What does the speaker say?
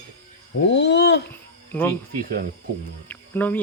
โอ้ ฟรีเครื่องนี่พุ่ง มันบ่มี